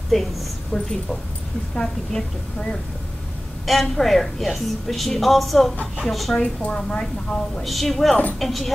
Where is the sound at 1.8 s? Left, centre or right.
Centre.